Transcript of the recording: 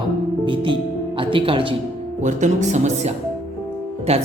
भीती, अतिकाळजी, वर्तणूक समस्या. त्याच.